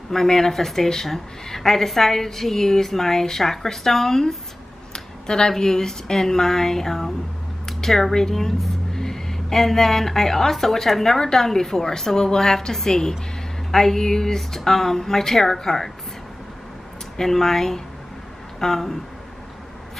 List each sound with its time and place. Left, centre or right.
0.1 s speech: centre
7.6 s a sound: centre
8.1 s a woman's voice: centre
17.2 s speech: centre